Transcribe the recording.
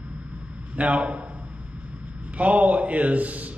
Now, Paul is